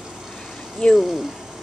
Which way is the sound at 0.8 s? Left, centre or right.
Left.